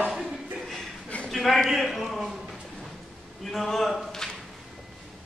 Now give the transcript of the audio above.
Can I get, you know what?